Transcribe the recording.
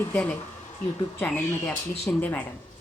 विद्यालय यूट्यूब चॅनलमध्ये आपली शिंदे मॅडम.